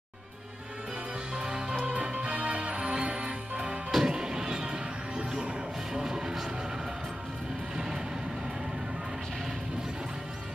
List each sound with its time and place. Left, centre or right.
1.3 s music: right
3.9 s music: right
7.7 s vehicle: centre